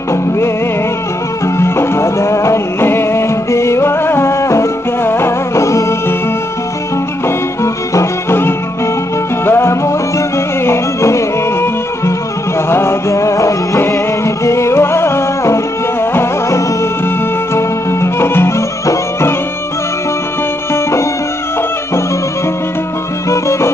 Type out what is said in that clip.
بين هذا النهدي والثاني، بموت من بين هذا النهدي والثاني.